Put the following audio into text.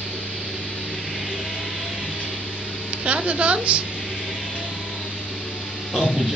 Gaat het dans? Appeltje.